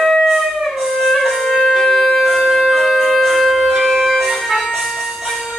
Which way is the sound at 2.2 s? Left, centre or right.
Centre.